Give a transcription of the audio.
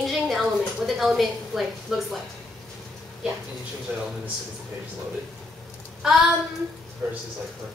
Changing the element, what the element like looks like. Yeah. Can you change that element as soon as the page is loaded? Versus like.